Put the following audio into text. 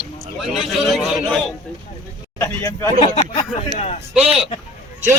1991. बोलो.